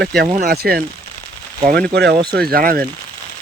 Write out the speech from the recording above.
কেমন আছেন কমেন্ট করে অবশ্যই জানাবেন।